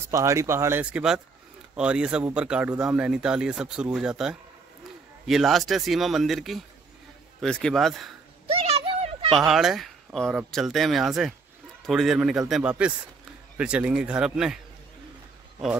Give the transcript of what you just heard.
पहाड़ी पहाड़ है इसके बाद, और ये सब ऊपर काठगोदाम, नैनीताल, ये सब शुरू हो जाता है। ये लास्ट है सीमा मंदिर की, तो इसके बाद पहाड़ है। और अब चलते हैं हम यहाँ से, थोड़ी देर में निकलते हैं वापस, फिर चलेंगे घर अपने। और।